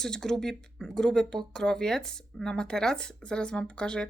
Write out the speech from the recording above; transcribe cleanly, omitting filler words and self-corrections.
Dosyć gruby, gruby pokrowiec na materac. Zaraz Wam pokażę, jak.